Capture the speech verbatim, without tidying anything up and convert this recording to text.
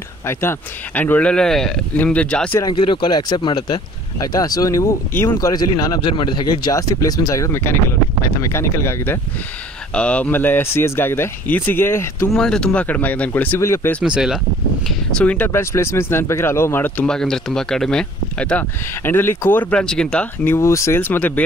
ಆಯಿತಾ? ಆ್ಯಂಡ್ ಒಳ್ಳೊಳ್ಳೆ ನಿಮ್ಮದು ಜಾಸ್ತಿ ರ್ಯಾಂಕ್ ಇದ್ದರೂ ಕಾಲೇಜ್ ಅಕ್ಸೆಪ್ಟ್ ಮಾಡುತ್ತೆ, ಆಯಿತಾ? ಸೊ ನೀವು ಈ ಒಂದು ಕಾಲೇಜಲ್ಲಿ ನಾನು ಅಬ್ಸರ್ವ್ ಮಾಡಿದ ಹಾಗೆ ಜಾಸ್ತಿ ಪ್ಲೇಸ್ಮೆಂಟ್ಸ್ ಆಗಿದೆ ಮೆಕ್ಯಾನಿಕಲ್ ಅವ್ರಿಗೆ, ಆಯಿತಾ? ಮೆಕ್ಯಾನಿಕಲ್ಗಾಗಿದೆ, ಆಮೇಲೆ ಸಿ ಎಸ್ಗಾಗಿದೆ. ಇ ಸಿಗೆ ತುಂಬ ಅಂದರೆ ತುಂಬ ಕಡಿಮೆ ಆಗಿದೆ ಅಂದ್ಕೊಳ್ಳಿ. ಸಿವಿಲ್ಗೆ ಪ್ಲೇಸ್ಮೆಂಟ್ಸ್ ಇಲ್ಲ. So inter branch placements ನನ್ನ ಪ್ರಕಾರ ಅಲೋ ಮಾಡೋದು ತುಂಬ ಅಂದರೆ ತುಂಬ ಕಡಿಮೆ, ಆಯಿತಾ? ಆ್ಯಂಡ್ ಇದರಲ್ಲಿ ಕೋರ್ ಬ್ರಾಂಚ್ಗಿಂತ ನೀವು ಸೇಲ್ಸ್ ಮತ್ತು ಬೇರೆ.